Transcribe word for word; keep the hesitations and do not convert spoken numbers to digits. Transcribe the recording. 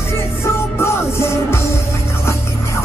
So buzzing.